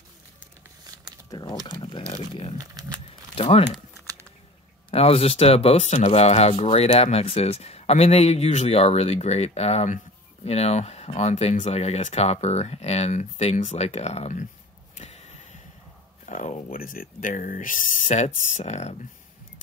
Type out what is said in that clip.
They're all kind of bad again. Darn it. And I was just boasting about how great APMEX is. I mean, they usually are really great, you know, on things like, I guess, copper and things like, oh, what is it? Their sets.